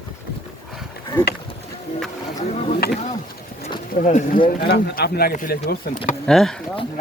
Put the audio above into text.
আপনি আগে চলে এসে বসছেন। হ্যাঁ।